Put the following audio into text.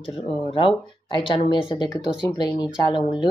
Rău. Aici nu mi este decât o simplă inițială, un L.